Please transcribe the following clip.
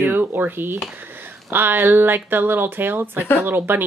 Or he. I like the little tail. It's like the little bunny.